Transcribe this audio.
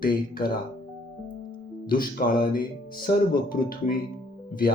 ते करा. दुष्काळाने सर्व पृथ्वी.